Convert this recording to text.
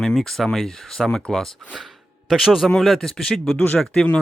Мікс самий, саме клас. Так що замовляйте, спішіть, бо дуже активно.